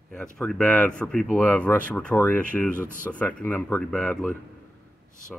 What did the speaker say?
Yeah, it's pretty bad for people who have respiratory issues. It's affecting them pretty badly. So.